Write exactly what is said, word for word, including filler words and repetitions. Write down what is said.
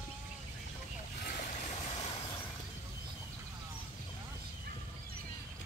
(no speech)